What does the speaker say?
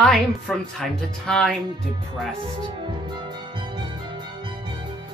I'm from time to time depressed.